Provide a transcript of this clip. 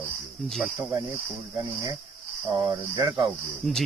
उपयोग, पत्तों का नहीं, फूल का नहीं है, और जड़ का उपयोग। जी।